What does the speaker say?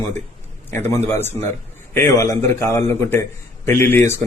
మోదీ. ఎంతమంది వారసులున్నారు? వాళ్ళందరూ కావాలనుకుంటే పెళ్లిళ్ళు చేసుకుని.